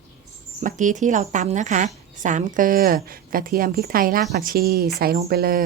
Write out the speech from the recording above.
เมื่อกี้ที่เราตำนะคะสามเกลือกระเทียมพริกไทยรากผักชีใส่ลงไปเล